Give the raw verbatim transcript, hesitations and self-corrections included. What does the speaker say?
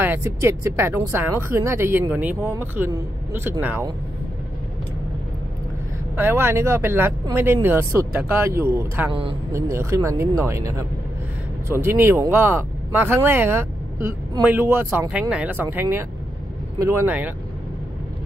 ด สิบเจ็ด สิบแปด องศาเมื่อคืนน่าจะเย็นกว่านี้เพราะว่าเมื่อคืนรู้สึกหนาว ไอว่านี่ก็เป็นรัฐไม่ได้เหนือสุดแต่ก็อยู่ทางเหนือขึ้นมานิดหน่อยนะครับ ส่วนที่นี่ผมก็มาครั้งแรกฮะ ไม่รู้ว่าสองแท้งไหนละสองแท้งเนี้ย ไม่รู้ว่าไหนละ